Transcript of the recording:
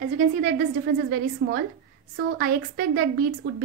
As you can see that this difference is very small, so I expect that beads would be